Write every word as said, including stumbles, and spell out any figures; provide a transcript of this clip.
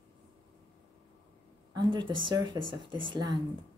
Under the surface of this land.